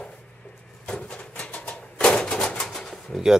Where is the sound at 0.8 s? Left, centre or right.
Left.